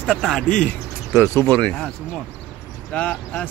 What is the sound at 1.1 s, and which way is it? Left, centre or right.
Speech, left.